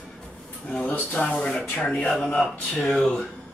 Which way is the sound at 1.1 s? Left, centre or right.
Centre.